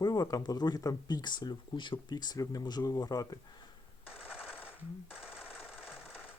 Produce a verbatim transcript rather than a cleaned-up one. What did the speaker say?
Там, по-друге, там пікселів, кучу пікселів, неможливо грати.